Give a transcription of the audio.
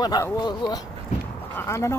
When I was, I don't know.